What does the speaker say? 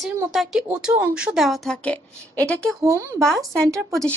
মতো একটি উঁচু অংশ দেওয়া থাকে। এটাকে হোম বা সেন্টার পজিশন।